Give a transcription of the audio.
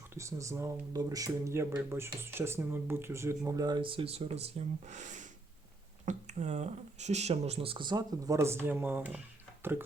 Хтось не знав. Добре, що він є, бо я бачу, сучасні ноутбуки вже відмовляються від цього роз'єму. Що ще можна сказати? Два роз'єма.